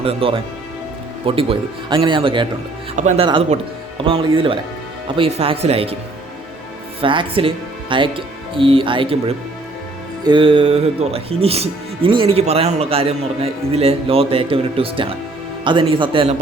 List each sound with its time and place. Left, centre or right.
0.0 s speech: right
2.9 s speech: right
7.0 s speech: right